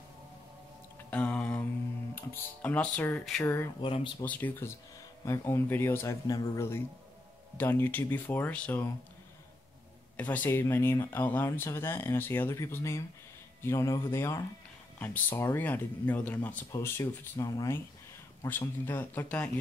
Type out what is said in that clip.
I'm not sure what I'm supposed to do because my own videos, I've never really done YouTube before, so if I say my name out loud and stuff like that, and I say other people's name, you don't know who they are. I'm sorry, I didn't know that I'm not supposed to if it's not right, or something like that. You